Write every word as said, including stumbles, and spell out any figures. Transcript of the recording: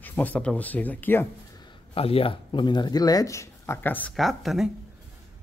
Deixa eu mostrar pra vocês aqui, ó. Ali a luminária de L E D, a cascata, né?